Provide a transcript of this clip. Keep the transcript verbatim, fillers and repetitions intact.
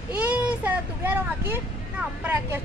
Y se detuvieron aquí. No, hombre, aquí.